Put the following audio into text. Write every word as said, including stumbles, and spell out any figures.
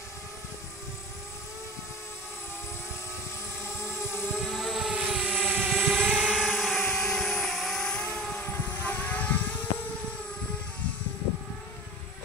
(no speech)